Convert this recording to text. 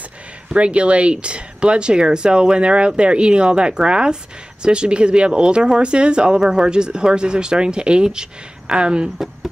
regulate blood sugar. So when they're out there eating all that grass, especially because we have older horses, all of our horses are starting to age.